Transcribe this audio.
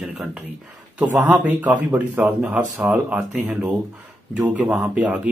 Country. तो वहां पे काफी बड़ी तादाद में हर साल आते हैं लोग जो कि वहां पे आगे।